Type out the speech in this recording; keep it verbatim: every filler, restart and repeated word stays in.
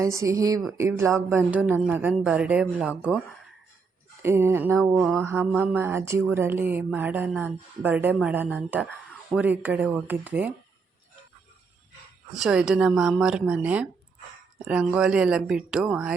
ಈ ಈ ವ್ಲಾಗ್ ಬಂದು ನನ್ನ ಮಗನ ಬರ್ಡೇ ವ್ಲಾಗು. ನಾವು ಅಮ್ಮಮ್ಮ ಅಜ್ಜಿ ಊರಲ್ಲಿ ಮಾಡೋಣ, ಬರ್ಡೇ ಮಾಡೋಣ ಅಂತ ಊರಿಗೆ ಕಡೆ ಹೋಗಿದ್ವಿ. ಸೊ ಇದು ನಮ್ಮ ಮಾಮರ ಮನೆ. ರಂಗೋಲಿ ಎಲ್ಲ ಬಿಟ್ಟು.